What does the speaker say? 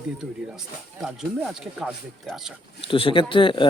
দিয়ে তৈরি রাস্তা, তার জন্য আজকে কাজ দেখতে আসা। তো সেক্ষেত্রে।